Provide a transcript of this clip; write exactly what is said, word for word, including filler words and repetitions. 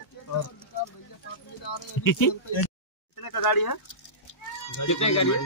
कितने का गाड़ी है? कितने गाड़ी है?